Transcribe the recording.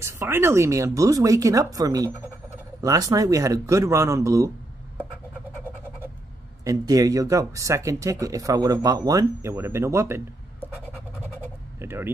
Finally, man. Blue's waking up for me. Last night we had a good run on blue. And there you go. Second ticket. If I would have bought one, it would have been a whooping. A dirty.